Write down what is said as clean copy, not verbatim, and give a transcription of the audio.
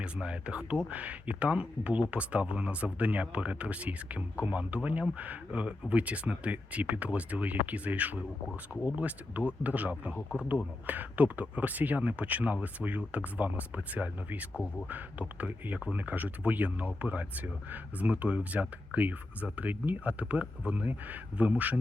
Знаєте хто, і там було поставлено завдання перед російським командуванням витіснити ті підрозділи, які зайшли у Курську область, до державного кордону. Тобто росіяни починали свою так звану спеціальну військову, тобто, як вони кажуть, воєнну операцію з метою взяти Київ за 3 дні, а тепер вони вимушені.